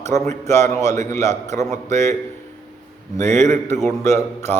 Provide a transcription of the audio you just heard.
ആക്രമിക്കാനോ അല്ലെങ്കിൽ അക്രമത്തെ നേരിട്ട് കൊണ്ട്.